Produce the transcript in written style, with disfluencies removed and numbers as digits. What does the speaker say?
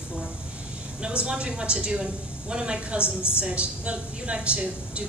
And I was wondering what to do, and one of my cousins said, well, you like to do